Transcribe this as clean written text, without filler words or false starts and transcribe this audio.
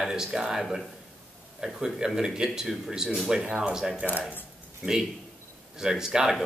This guy, but I'm going to get to pretty soon, wait, how is that guy me? Because it's got to go.